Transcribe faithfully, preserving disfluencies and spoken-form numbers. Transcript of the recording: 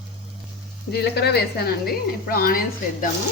జీలకర్ర వేసానండి. ఇప్పుడు ఆనియన్స్ వేద్దాము.